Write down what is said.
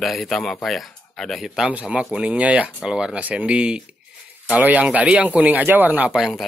Ada hitam apa ya? Ada hitam sama kuningnya ya kalau warna sandy. Kalau yang tadi yang kuning aja warna apa yang tadi?